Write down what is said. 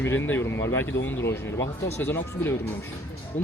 Demirel'in de yorumu var. Belki de onundur orijinali. Bak hatta Sezen Aksu bile yorumlamış.